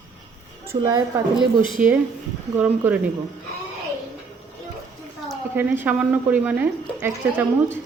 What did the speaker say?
চুলায় পাতিলে বসিয়ে গরম করে নেব। এখানে সামান্য পরিমাণে 1 চা চামচ।